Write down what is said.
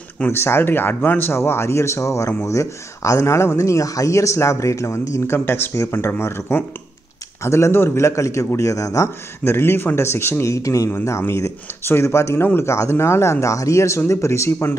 உங்களுக்கு சேலரி அட்வான்ஸாகவோ அரியர்ஸாவோ வரும்போது அதனால் வந்து நீங்கள் ஹையர் ஸ்லாப் ரேட்டில் வந்து இன்கம் டேக்ஸ் பே பண்ணுற மாதிரி இருக்கும். அதுலேருந்து ஒரு விலக்களிக்கக்கூடியதாக தான் இந்த relief under section 89 வந்து அமையுது. ஸோ இது பார்த்தீங்கன்னா உங்களுக்கு அதனால அந்த அரியர்ஸ் வந்து இப்போ ரிசீவ் பண்ணுற